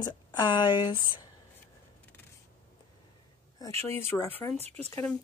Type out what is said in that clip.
Eyes. I actually used reference, which is kind of